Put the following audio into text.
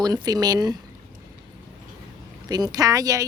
นซีเมนต์ สินค้าเยอะ